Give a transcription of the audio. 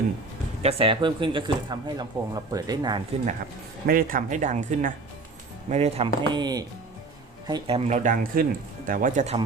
กระแสเพิ่มขึ้นก็คือทำให้ลำโพงเราเปิดได้นานขึ้นนะครับ ไม่ได้ทำให้ดังขึ้นนะ ไม่ได้ทำให้แอมเราดังขึ้น แต่ว่าจะทำ